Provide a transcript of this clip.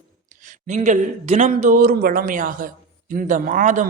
நீங்கள் தினம்தோறும் வழமையாக இந்த மாதம்.